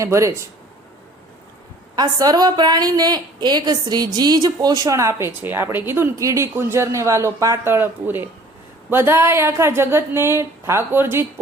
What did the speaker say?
ભરે છે. આ સર્વ પ્રાણીને એક શ્રીજી જ પોષણ આપે છે. આપણે કીધું ને, કીડી કુંજરને વાલો પાતળ પૂરે, બધા આખા જગતને ઠાકોરજી જ.